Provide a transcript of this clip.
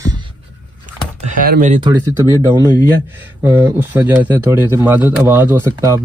खैर मेरी थोड़ी सी तबीयत डाउन हुई है, उस वजह से थोड़ी सी माजरत आवाज़ हो सकता है आप।